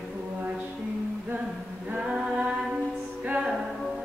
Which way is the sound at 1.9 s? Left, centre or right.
Centre.